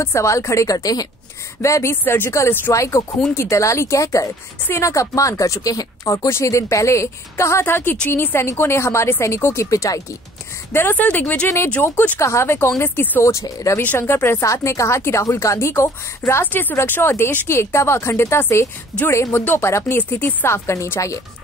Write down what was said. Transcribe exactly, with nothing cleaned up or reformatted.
सवाल खड़े करते हैं। वह भी सर्जिकल स्ट्राइक को खून की दलाली कहकर सेना का अपमान कर चुके हैं और कुछ ही दिन पहले कहा था कि चीनी सैनिकों ने हमारे सैनिकों की पिटाई की। दरअसल दिग्विजय ने जो कुछ कहा वह कांग्रेस की सोच है। रविशंकर प्रसाद ने कहा कि राहुल गांधी को राष्ट्रीय सुरक्षा और देश की एकता व अखंडता से जुड़े मुद्दों पर अपनी स्थिति साफ करनी चाहिए।